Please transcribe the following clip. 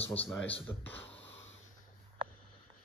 This one's nice with the.